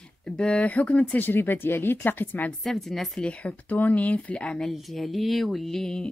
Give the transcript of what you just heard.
بحكم التجربة ديالي تلاقيت مع بزاف ديال الناس اللي حبطوني في الأعمال ديالي واللي.